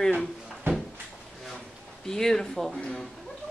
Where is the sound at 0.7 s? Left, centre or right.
Right.